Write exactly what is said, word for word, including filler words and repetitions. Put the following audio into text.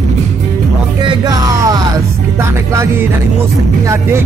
Oke guys, kita naik lagi dari musiknya.